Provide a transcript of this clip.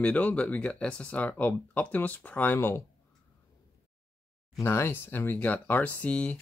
Middle, but we got SSR of Optimus Primal. Nice. And we got Arcee.